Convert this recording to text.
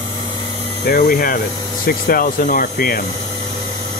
There we have it, 6,000 RPM.